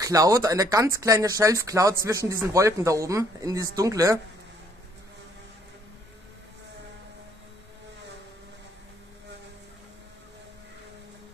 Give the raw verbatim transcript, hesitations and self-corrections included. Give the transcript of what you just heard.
Cloud, eine ganz kleine Shelf Cloud zwischen diesen Wolken da oben, in dieses Dunkle.